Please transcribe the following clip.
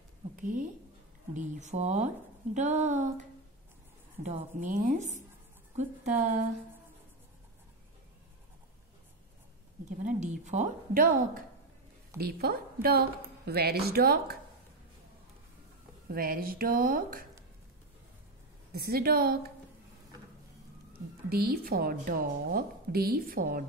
Okay, D for dog. Dog means kutta. ये बना D for dog. D for dog. Where is dog? Where is dog? This is a dog. D for dog. D for